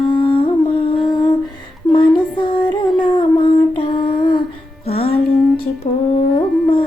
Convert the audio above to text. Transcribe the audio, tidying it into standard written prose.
మనసార నా మాట ఆలించిపోమ్మా.